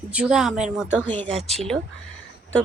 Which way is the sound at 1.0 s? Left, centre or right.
Centre.